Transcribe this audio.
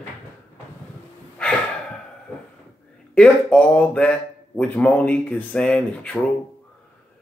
If all that which Monique is saying is true,